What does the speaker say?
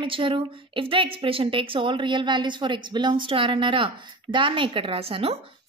ఇచ్చారు? If the expression takes all real values for x belongs to R అన్నారా? దాన్నే ఇక్కడ రాశాను.